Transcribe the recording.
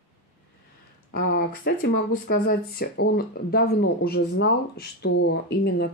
Кстати, могу сказать, он давно уже знал, что именно